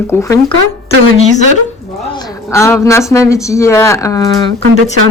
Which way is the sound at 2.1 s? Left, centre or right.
Centre.